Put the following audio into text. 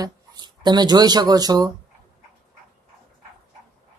તમે જોઈ શકો છો.